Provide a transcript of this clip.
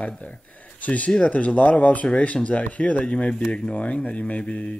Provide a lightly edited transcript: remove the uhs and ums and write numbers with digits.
There. So you see that there's a lot of observations out here that you may be ignoring, that you may be